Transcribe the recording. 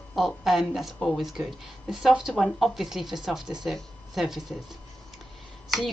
That's always good. The softer one, obviously, for softer surfaces. So you